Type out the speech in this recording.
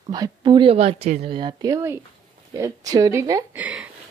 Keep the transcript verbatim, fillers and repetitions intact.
भाई पूरी आवाज़ चेंज हो जाती है भाई ये छोरी ने।